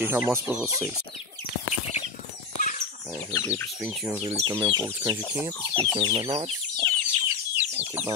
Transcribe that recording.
E já mostro pra vocês. Joguei pros pintinhos ali também um pouco de canjiquinha, pros pintinhos menores. Aqui.